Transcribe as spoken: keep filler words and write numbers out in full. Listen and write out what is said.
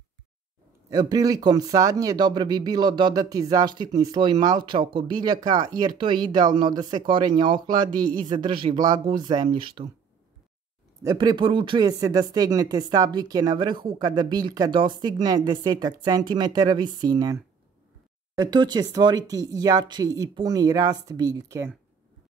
Prilikom sadnje dobro bi bilo dodati zaštitni sloj malča oko biljaka, jer to je idealno da se korenje ohladi i zadrži vlagu u zemljištu. Preporučuje se da stegnete stabljike na vrhu kada biljka dostigne desetak centimetara visine. To će stvoriti jači i puniji rast biljke.